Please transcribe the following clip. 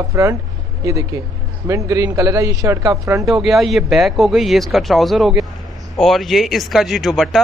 Front, ये देखिए mint green colour है, ये शर्ट का फ्रंट हो गया, ये बैक हो गई, ये इसका ट्राउज़र हो गया और ये इसका जी दुपट्टा।